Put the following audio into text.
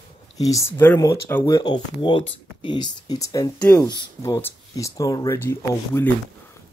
He is very much aware of what it entails, but is not ready or willing.